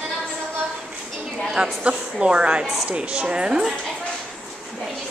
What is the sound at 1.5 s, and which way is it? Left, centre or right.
A woman's voice, centre.